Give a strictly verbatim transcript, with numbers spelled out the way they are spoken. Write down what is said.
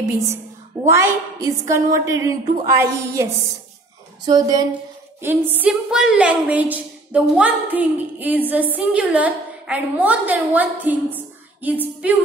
Babies. Y is converted into I E S. So then in simple language, the one thing is a singular and more than one thing is plural.